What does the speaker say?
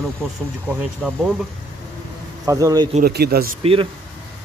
O consumo de corrente da bomba. Fazendo a leitura aqui das espiras.